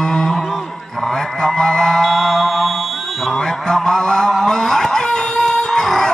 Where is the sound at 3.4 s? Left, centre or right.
Centre.